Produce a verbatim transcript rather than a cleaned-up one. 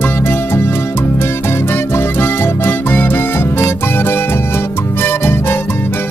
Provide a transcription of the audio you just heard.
(no speech)